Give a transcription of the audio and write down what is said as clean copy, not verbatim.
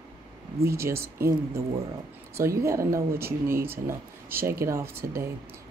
We just in the world. So you got to know what you need to know. Shake it off today.